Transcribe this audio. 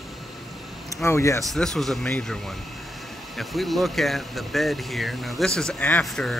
Oh yes, this was a major one. If we look at the bed here, now this is after